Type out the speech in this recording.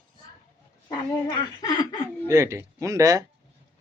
ఏటి ఉండే.